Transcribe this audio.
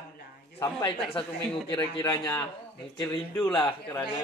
Sampai tak satu minggu kira-kiranya? Mungkin rindulah kerana.